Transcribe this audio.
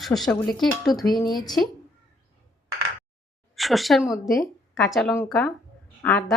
সর্ষেগুলিকে একটু ধুয়ে নিয়েছি। সর্ষের মধ্যে কাঁচা লঙ্কা, আদা।